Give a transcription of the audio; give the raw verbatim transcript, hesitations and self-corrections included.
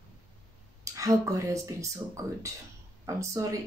How God has been so good. I'm sorry.